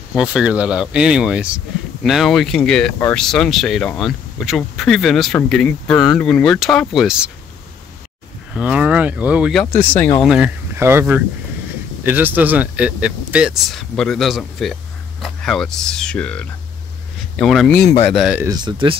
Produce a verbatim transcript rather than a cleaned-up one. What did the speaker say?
We'll figure that out. Anyways, now we can get our sunshade on, which will prevent us from getting burned when we're topless. All right, well, we got this thing on there. However, it just doesn't, it, it fits, but it doesn't fit how it should. And what I mean by that is that this